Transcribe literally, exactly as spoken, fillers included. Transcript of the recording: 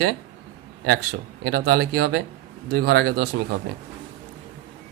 একশো। এটা তাহলে কি হবে? দুই ঘর আগে দশমিক হবে।